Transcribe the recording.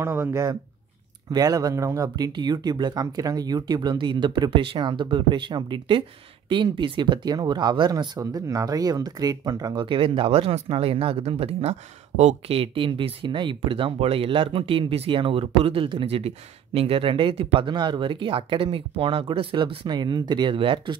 போனவங்க, வேலை வாங்கினவங்க அப்படின்ட்டு யூடியூப்பில் காமிக்கிறாங்க. யூடியூப்பில் வந்து இந்த ப்ரிப்ரேஷன் அந்த ப்ரிப்ரேஷன் அப்படின்ட்டு டிஎன்பிஎஸ்சியை பற்றியான ஒரு அவேர்னஸ் வந்து நிறைய வந்து க்ரியேட் பண்ணுறாங்க. ஓகேவா? இந்த அவேர்னஸ்னால என்ன ஆகுதுன்னு பார்த்தீங்கன்னா, ஓகே டிஎன்பிஎஸ்சினா இப்படி தான் போல் எல்லாருக்கும் டிஎன்பிஎஸ்சியான ஒரு புரிதல் தெரிஞ்சுட்டு, நீங்கள் 2016 வரைக்கும் அகாடமிக் போனால் கூட சிலபஸ்னால் என்னன்னு தெரியாது, வேர் டு.